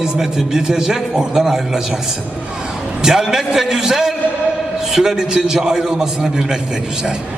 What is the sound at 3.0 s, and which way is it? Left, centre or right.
A man's voice, centre.